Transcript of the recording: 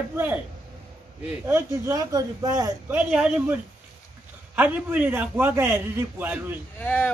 Friend, kichwa yako ni baya. Kwani honeymoon inakuwaga ya nini kwa harusi?